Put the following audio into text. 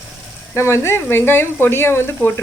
நம்ம வந்து வெங்காயம் பொடியாக வந்து போட்டு.